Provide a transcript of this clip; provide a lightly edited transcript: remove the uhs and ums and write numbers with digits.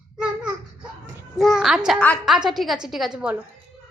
আচ্ছা আচ্ছা, ঠিক আছে, ঠিক আছে, বলো।